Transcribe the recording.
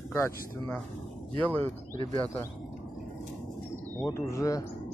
Качественно делают ребята. Вот уже.